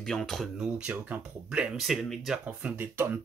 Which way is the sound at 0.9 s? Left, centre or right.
Right.